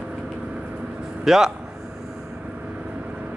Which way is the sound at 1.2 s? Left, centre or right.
Centre.